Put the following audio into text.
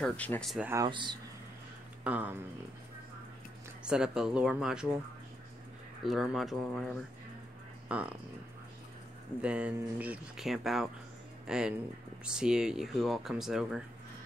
Church next to the house. Set up a lure module or whatever. Then just camp out and see who all comes over.